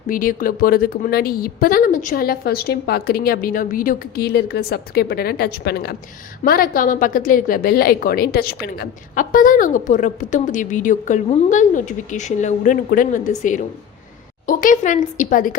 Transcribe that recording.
வீடியோக்குள்ளே போகிறதுக்கு முன்னாடி இப்போ தான் நம்ம சேனலை ஃபஸ்ட் டைம் பார்க்குறீங்க அப்படின்னா வீடியோக்கு கீழே இருக்கிற சப்ஸ்கிரைப் பட்டனை டச் பண்ணுங்கள். மறக்காமல் பக்கத்தில் இருக்கிற பெல் ஐக்கானையும் டச் பண்ணுங்கள். அப்போ தான் நாங்கள் போடுற புத்தம் புதிய வீடியோக்கள் உங்கள் நோட்டிஃபிகேஷனில் உடனுக்குடன் வந்து சேரும். ஓகே ஃப்ரெண்ட்ஸ், இப்போ அதுக்கு